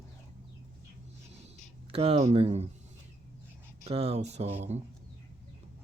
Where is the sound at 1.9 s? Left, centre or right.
Right.